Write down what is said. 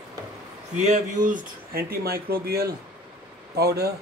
We have used antimicrobial powder.